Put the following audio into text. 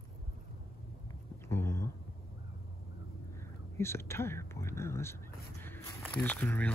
Oh, he's a tired boy now, isn't he? He's going to realize.